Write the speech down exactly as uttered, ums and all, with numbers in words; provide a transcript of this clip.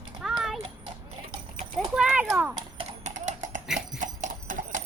Hi. Look what I got.